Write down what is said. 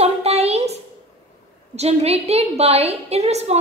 Sometimes generated by irresponsible.